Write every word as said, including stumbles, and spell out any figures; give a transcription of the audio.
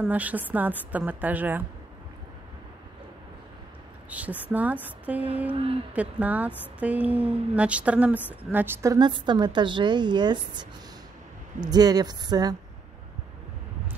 На шестнадцатом этаже. Шестнадцатый, пятнадцатый. На четырнадцатом, на четырнадцатом этаже есть деревце.